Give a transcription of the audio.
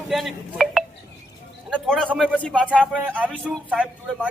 Benefit મળે. અને થોડા સમય પછી પાછા આપણે આવીશું સાહેબ જોડે.